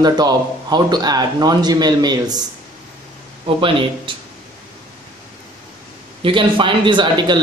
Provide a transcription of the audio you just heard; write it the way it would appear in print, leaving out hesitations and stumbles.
The top, how to add non-Gmail mails. Open it. You can find this article.